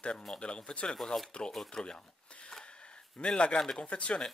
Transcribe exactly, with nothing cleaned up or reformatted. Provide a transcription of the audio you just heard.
All'interno della confezione cos'altro troviamo? Nella grande confezione.